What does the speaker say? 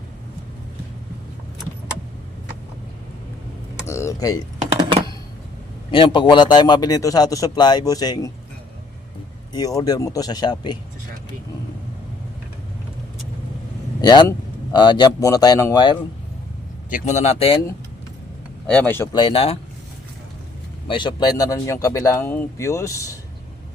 Okay. Ngayon, pag wala tayong mabili nito sa auto supply, bossing, i-order mo to sa Shopee. Sa Shopee. Ayan, jump muna tayo ng wire. Check muna natin. Ayan, may supply na. May supply na rin yung kabilang fuse.